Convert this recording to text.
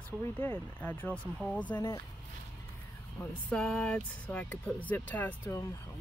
That's what we did. I drilled some holes in it on the sides so I could put zip ties through them.